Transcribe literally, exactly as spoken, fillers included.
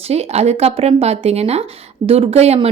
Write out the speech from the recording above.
அதுக்கப்புறம் பார்த்தீங்கன்னா துர்க்கை அம்மன்.